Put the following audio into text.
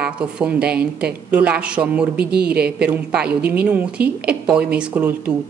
Fondente. Lo lascio ammorbidire per un paio di minuti e poi mescolo il tutto.